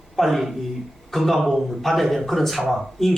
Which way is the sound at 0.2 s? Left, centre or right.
Centre.